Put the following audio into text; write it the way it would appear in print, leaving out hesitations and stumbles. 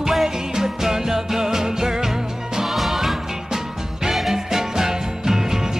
Away with another girl.